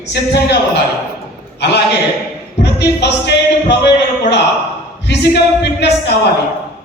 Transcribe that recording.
సిద్ధంగా ఉండాలి. అలాగే ప్రతి first aid provider కూడా ఫిజికల్ ఫిట్నెస్ కావాలి.